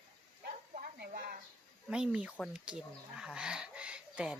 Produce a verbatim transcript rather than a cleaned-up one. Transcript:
ไม่มีคนกินนะคะ แต่